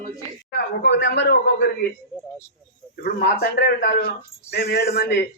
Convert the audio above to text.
వచ్చి ఒక్కొక్క నెంబరు ఒక్కొక్కరికి. ఇప్పుడు మా తండ్రి ఉన్నారు, మేము 7 మంది.